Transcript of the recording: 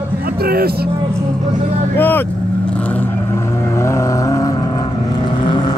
A drž! Pojď!